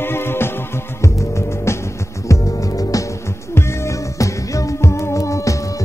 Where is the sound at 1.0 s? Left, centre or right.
Left.